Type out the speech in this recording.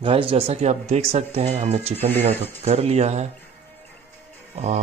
Guys जैसा कि आप देख सकते हैं हमने चिकन डिनर तो कर लिया है। और।